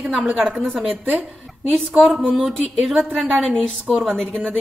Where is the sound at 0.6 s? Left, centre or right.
Centre.